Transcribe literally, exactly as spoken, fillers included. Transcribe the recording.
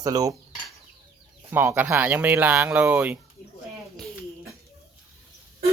สรุป หม้อกระทะยังไม่ได้ล้างเลย แช่อยู่